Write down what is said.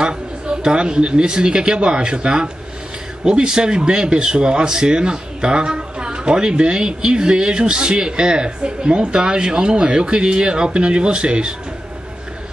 Tá nesse link aqui abaixo, tá? Observe bem, pessoal, a cena, tá? Olhe bem e vejam se é montagem ou não é. Eu queria a opinião de vocês.